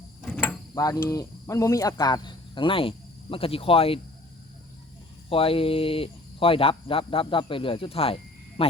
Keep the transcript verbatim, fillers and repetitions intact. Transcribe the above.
บาดนี้มันบ่มีอากาศข้างใน มันก็สิคอย คอยคอยดับดับดับดับไปเรื่อยสุดท้ายไม้